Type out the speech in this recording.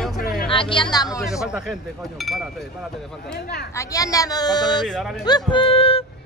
Aquí andamos. Que falta gente, coño. Párate, párate, que falta. Aquí andamos. Falta bebida, ahora viene.